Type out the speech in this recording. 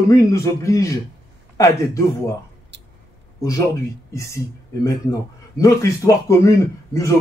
Commune nous oblige à des devoirs. Aujourd'hui, ici et maintenant. Notre histoire commune nous